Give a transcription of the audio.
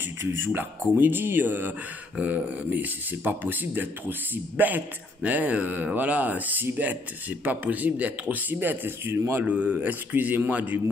Tu joues la comédie, mais c'est pas possible d'être aussi bête, hein, voilà, si bête, c'est pas possible d'être aussi bête, excusez-moi du mot.